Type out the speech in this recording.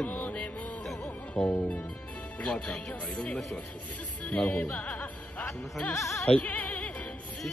のみたいな。おばあちゃんとかいろんな人が作ってる。なるほど。そんな感じです。はい。